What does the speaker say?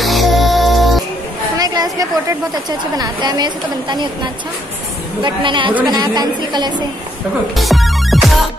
हमारे क्लास में पोर्ट्रेट बहुत अच्छे अच्छे बनाता है, मेरे से तो बनता नहीं उतना अच्छा, बट मैंने आज बनाया पेंसिल कलर से।